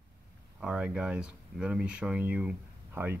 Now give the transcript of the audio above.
Alright guys, I'm gonna be showing you how you